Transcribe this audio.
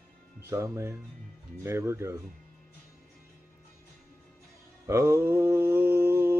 And some men never go. Oh.